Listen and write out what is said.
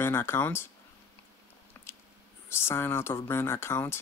Account. Sign out of Burn account.